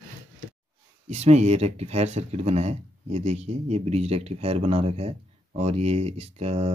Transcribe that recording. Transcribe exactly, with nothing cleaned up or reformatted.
इसमें ये rectifier circuit बना है, ये देखिए ये ब्रिज रेक्टिफायर बना रखा है और ये इसका।